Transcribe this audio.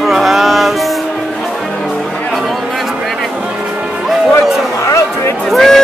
House. Yeah, the whole list, baby. Boy, tomorrow, do we have to take